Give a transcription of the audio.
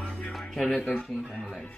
Tiene que change ang life.